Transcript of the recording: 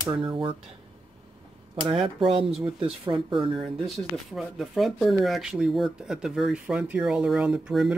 Burner worked. But I had problems with this front burner, and this is the front. The front burner actually worked at the very front here, all around the perimeter.